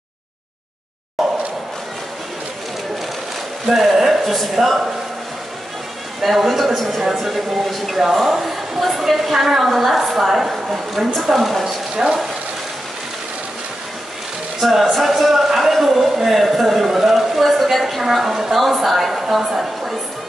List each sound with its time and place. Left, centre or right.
1.2 s a sound: centre
3.6 s a woman's voice: centre
6.2 s a woman's voice: centre
11.9 s speech: right
14.6 s a sound: centre
18.0 s a woman's voice: centre